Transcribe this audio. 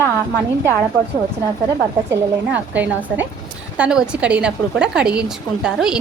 మన ఇంటి ఆడపడుచు వచ్చినా సరే, భర్త చెల్లెలైనా అక్కైనా సరే తను వచ్చి కడిగినప్పుడు కూడా కడిగించుకుంటారు.